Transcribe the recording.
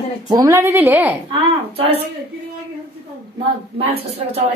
भुम्ला दिदीले। म।